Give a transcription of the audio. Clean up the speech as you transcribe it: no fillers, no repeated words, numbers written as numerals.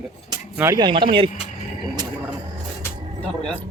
நான் அடிக்கிறேன், நீ மட்டம் பண்ணி ஏறி.